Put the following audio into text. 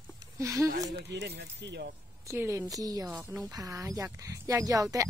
อันนี้ก็ขี้เล่นครับ ขี้หยอก ขี้เล่นขี้หยอก น้องผาอยากหยอกแต่